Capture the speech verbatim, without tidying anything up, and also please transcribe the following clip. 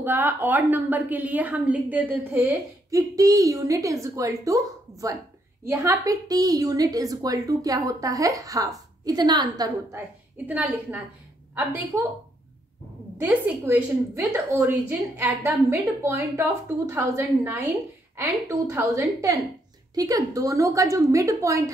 होगा, odd number के लिए हम लिख देते थे कि T unit is equal to one. यहाँ पे T unit is equal to क्या होता है, हाफ। इतना अंतर होता है, इतना लिखना है। अब देखो, this equation with origin at the mid point of two thousand nine and two thousand ten, ठीक है, दोनों का जो मिड पॉइंट।